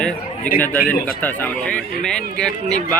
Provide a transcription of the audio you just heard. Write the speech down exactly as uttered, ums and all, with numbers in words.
જિજ્ઞેશ દાદાની કથા સાંભળવા માટે. મેઇન ગેટની.